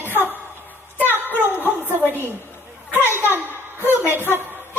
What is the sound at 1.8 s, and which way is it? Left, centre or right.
Speech, right.